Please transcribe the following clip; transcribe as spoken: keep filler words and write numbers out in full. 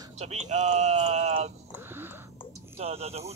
To be, uh, the, the, the who.